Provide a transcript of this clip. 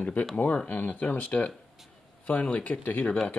A bit more, and the thermostat finally kicked the heater back